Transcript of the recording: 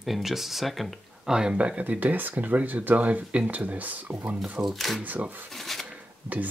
In just a second. I am back at the desk and ready to dive into this wonderful piece of design.